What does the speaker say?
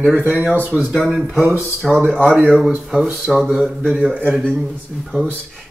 Everything else was done in post. All the audio was post. All the video editing was in post.